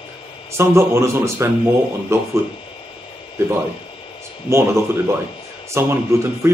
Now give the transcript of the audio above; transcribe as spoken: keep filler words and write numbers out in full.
Some dog owners want to spend more on dog food they buy, more on the dog food they buy. Some want gluten-free.